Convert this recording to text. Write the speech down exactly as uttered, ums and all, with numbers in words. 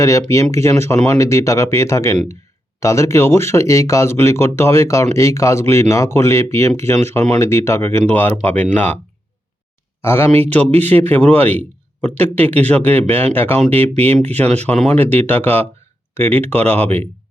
PM Kisan Samman Nidhi টাকা পেয়ে থাকেন, তাদেরকে অবশ্যই এই কাজগুলি করতে হবে, কারণ এই কাজগুলি না করলে পিএম কিষাণ সম্মান নিধি টাকা কিন্তু আর পাবেন না। আগামী চব্বিশে ফেব্রুয়ারি প্রত্যেকটি কৃষকের ব্যাংক অ্যাকাউন্টে পিএম কিষাণ সম্মান নিধি টাকা ক্রেডিট করা হবে।